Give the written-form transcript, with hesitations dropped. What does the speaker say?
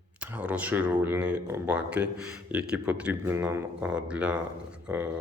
Розширювальні баки, які потрібні нам для